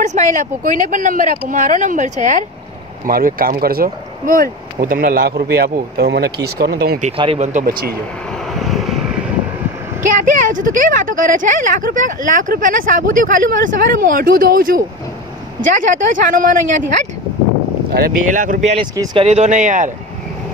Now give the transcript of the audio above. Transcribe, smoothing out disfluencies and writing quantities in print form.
Smile આપું, કોઈને પણ નંબર આપું, મારો નંબર છે યાર. મારું એક કામ કરશો? બોલ. હું તમને લાખ રૂપિયા આપું, તમે મને કિસ કરો ને તો હું ભિખારી બનતો બચી જાઉં. ક્યાંથી આવ્યો છું તું? કેવી વાતો કરે છે? લાખ રૂપિયા, લાખ રૂપિયાના સાબુથી ખાલી મારું સવારે મોઢું ધોઉં છું. જા, જતો હોય છાનો માનો અહીંયાથી, હટ. અરે 2 લાખ રૂપિયા લઈશ, કિસ કરી દો ને યાર.